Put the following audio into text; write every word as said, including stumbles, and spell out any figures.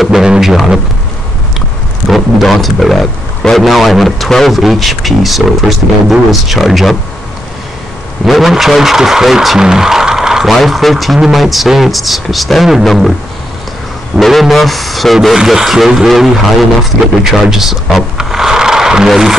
Their energy on it. Don't be daunted by that. Right now I'm at twelve H P, so first thing I do is charge up. You might want to charge to fourteen. Why fourteen, you might say? It's a standard number. Low enough so you don't get killed early, high enough to get your charges up and ready for